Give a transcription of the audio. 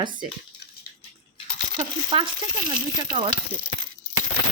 আছে। সব কি 5 টাকা না 2 টাকাও আছে?